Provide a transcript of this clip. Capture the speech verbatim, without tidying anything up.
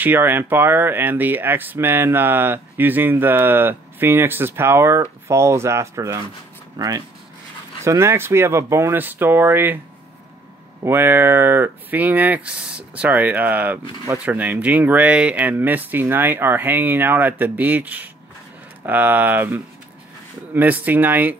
Shi'ar Empire, and the X-Men, uh, using the Phoenix's power, follows after them, right? So next we have a bonus story where Phoenix, sorry, uh, what's her name? Jean Grey and Misty Knight are hanging out at the beach. Um, Misty Knight